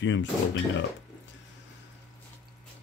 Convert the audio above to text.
Fumes building up.